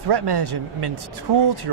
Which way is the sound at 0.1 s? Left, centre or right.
Right.